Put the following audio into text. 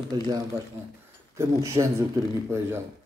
Powiedziałem właśnie temu księdzu, który mi powiedział.